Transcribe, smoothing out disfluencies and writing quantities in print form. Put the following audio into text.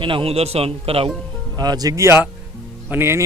એના હું દર્શન કરાવું. આ જગ્યા અને એની.